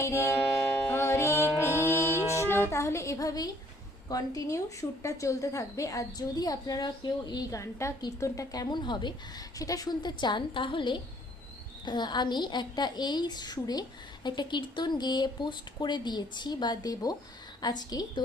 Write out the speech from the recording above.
রে হরে কৃষ্ণ। তাহলে এভাবেই কন্টিনিউ সুরটা চলতে থাকবে। আর যদি আপনারা কেউ এই গানটা, কীর্তনটা কেমন হবে সেটা শুনতে চান, তাহলে আমি একটা এই সুরে একটা কীর্তন গেয়ে পোস্ট করে দিয়েছি বা দেব আজকেই। তো।